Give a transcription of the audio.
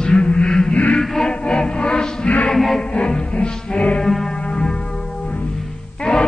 Земляника покраснела под кустом.